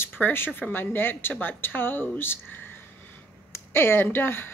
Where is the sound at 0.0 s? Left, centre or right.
Left.